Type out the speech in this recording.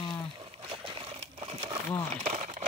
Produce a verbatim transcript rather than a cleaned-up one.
Rồi.